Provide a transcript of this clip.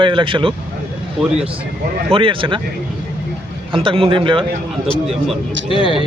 5 లక్షలు. 4 ఇయర్స్. 4 ఇయర్సేనా? అంతకుముందు ఏం లేవా? అంతకుముందు ఏం.